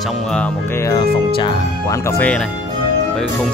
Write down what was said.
Trong một cái phòng trà quán cà phê này với không.